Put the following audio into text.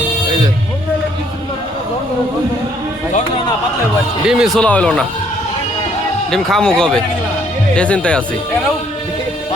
এই যে ডিমই ছোলা হইলো না, ডিম খামু কবে এ চিন্তায় আছি।